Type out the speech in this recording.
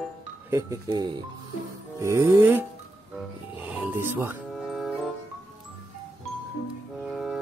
Hehehe. And this one.